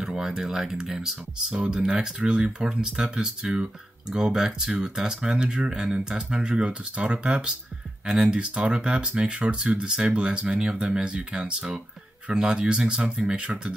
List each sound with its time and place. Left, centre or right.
0.0 s a sound: centre
0.3 s speech: centre
1.5 s speech: centre